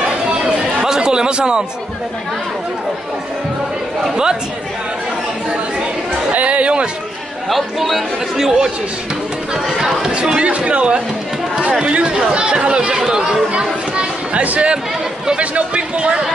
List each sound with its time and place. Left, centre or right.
0.8 s chatter: centre
6.3 s speech: right
7.4 s speech: centre
9.7 s speech: centre
10.1 s speech: right